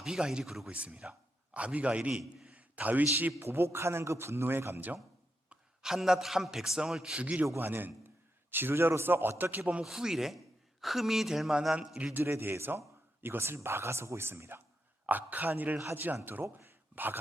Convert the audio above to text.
아비가일이 그러고 있습니다. 아비가일이 다윗이 보복하는 그 분노의 감정, 한낱 한 백성을 죽이려고 하는 지도자로서 어떻게 보면 후일에 흠이 될 만한 일들에 대해서 이것을 막아서고 있습니다. 악한 일을 하지 않도록.